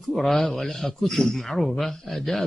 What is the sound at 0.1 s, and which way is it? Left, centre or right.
A man's voice, centre.